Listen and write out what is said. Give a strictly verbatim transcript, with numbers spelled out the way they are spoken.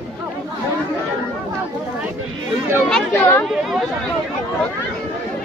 Hết chưa?